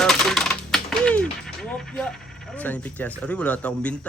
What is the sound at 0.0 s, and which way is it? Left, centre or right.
Typing, centre.